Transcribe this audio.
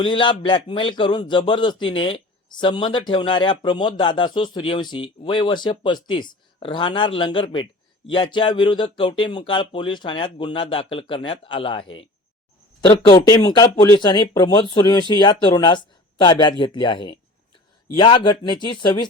मुलीला ब्लॅकमेल करून जबरदस्तीने संबंध ठेवणाऱ्या प्रमोद दादासो सूर्यवंशी, वय वर्ष 35, राहणार लंगरपेठ, याच्या विरुद्ध कवठे महांकाळ पोलीस ठाण्यात गुन्हा दाखल करण्यात आला आहे. तर कवठे महांकाळ पोलिसांनी प्रमोद सूर्यवंशी या तरुणास ताब्यात घेतले आहे. या घटनेची सविस्तर.